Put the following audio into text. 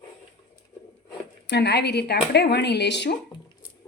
અને આવી રીતે આપણે વણી લેશું.